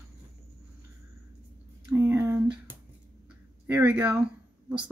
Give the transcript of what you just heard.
And there we go. Looks